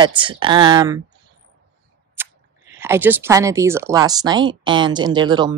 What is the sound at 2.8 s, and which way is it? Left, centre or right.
Speech, centre.